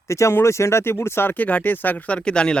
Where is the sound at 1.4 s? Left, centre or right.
Left.